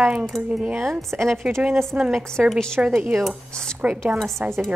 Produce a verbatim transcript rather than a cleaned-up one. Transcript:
Ingredients, and if you're doing this in the mixer, be sure that you scrape down the size of your